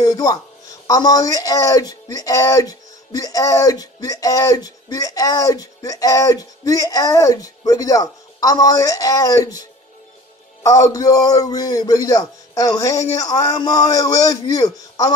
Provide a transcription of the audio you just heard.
Come on. I'm on the edge, the edge, the edge, the edge, the edge, the edge, the edge. Break it down. I'm on the edge of glory. Break it down. I'm hanging on a moment with you. I'm